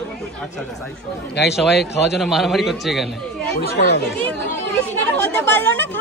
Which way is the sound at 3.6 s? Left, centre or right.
Left.